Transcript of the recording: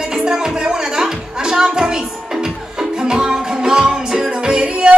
Ne distrăm împreună, da? Așa am promis. Come on, come on to the radio.